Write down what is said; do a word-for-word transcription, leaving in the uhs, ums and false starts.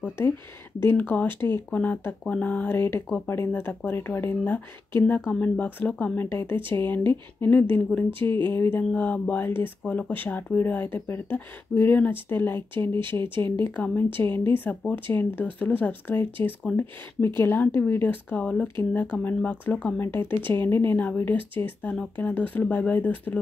పోతే దీని కాస్ట్ ఎక్కువనా తక్కువనా, రేట్ ఎక్కువ పడిందా తక్కువ రేట్ పడిందా కింద కామెంట్ బాక్స్లో కామెంట్ అయితే చేయండి. నేను దీని గురించి ఏ విధంగా బాయిల్ చేసుకోవాలో ఒక షార్ట్ వీడియో అయితే పెడతా. వీడియో నచ్చితే లైక్ చేయండి, షేర్ చేయండి, కామెంట్ చేయండి, సపోర్ట్ చేయండి దోస్తులు. సబ్స్క్రైబ్ చేసుకోండి. మీకు ఎలాంటి వీడియోస్ కావాలో కింద కామెంట్ బాక్స్లో కామెంట్ అయితే చేయండి, నేను ఆ వీడియోస్ చేస్తాను. ఓకేనా దోస్తులు, బాయ్ బాయ్ దోస్తులు.